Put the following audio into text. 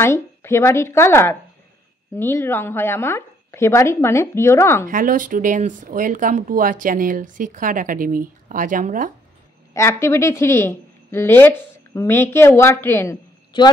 My favourite colour. নীল রং হয় আমার favourite মানে প্রিয় রং। Hello students, welcome to our channel Shiksha Academy. আজ আমরা Activity 3, let's make a word train.